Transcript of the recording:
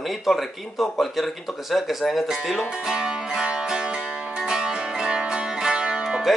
Al requinto, cualquier requinto que sea en este estilo. Ok,